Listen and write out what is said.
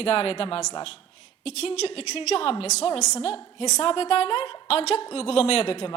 İdare edemezler. İkinci, üçüncü hamle sonrasını hesap ederler ancak uygulamaya dökemezler.